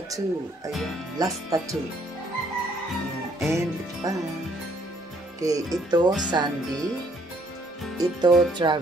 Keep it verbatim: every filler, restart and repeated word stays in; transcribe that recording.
Tattoo. Ayan. Last tattoo. Ayan. And ito pa. Okay, ito Sandy. Ito Travel.